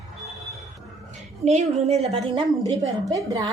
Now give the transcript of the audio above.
நெய் விடுமே இதில் பார்த்திங்கன்னா முந்திரி பருப்பு, திராட்சை.